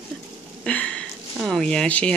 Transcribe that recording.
Oh yeah, she